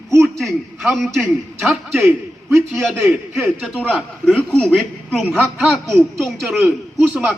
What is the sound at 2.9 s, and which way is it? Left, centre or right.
Speech, right.